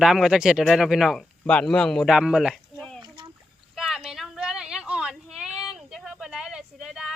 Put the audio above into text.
ดำก็จักเช็ดได้เนาะพี่น้องบ้านเมืองหมูดำเบิดแหละ แม่ กะแม่น้องเดือนน่ะยังอ่อนแห้งจะเพิ่มไปได้เลยสิได้ด